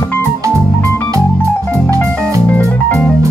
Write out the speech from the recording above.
(no speech)